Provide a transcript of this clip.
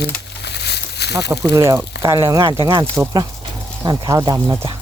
เฮาก็เพิ่งแล้วการแล้วงานจากงานศพเนาะ งานขาวดำเนาะจ้ะ